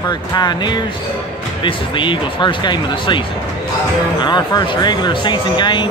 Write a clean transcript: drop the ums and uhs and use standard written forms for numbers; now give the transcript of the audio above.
Pioneers. This is the Eagles' first game of the season. And our first regular season game.